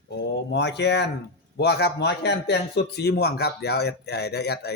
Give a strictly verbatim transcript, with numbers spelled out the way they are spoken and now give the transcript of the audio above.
โอ้หมอแคนบัวครับหมอแคนแต่งสุดสีม่วงครับเดี๋ยวแอดเอ่อเดี๋ยวแอดไอ